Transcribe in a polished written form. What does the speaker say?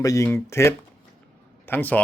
ไปยิง test ทั้งสอง